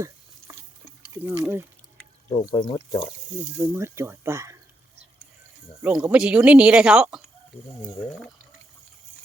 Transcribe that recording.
พี่น้องเอ้ย ลงไปหมดจ่อย ลงไปเมื่อจ่อยป่า ลงก็ไม่ใช่อยู่ในนี้เลยเท้า อยู่ในนี้แหล้ว